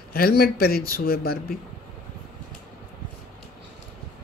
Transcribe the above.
Helmet પહેરીને સુવે Barbie.